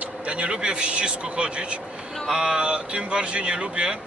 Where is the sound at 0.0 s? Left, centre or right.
Right.